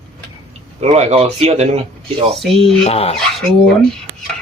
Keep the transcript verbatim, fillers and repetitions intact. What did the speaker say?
ร้อยก็เอาเสียตัวหนึงคิดออก สี่ อ่า ศูนย์